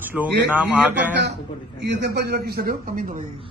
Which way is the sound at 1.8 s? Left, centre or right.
Right.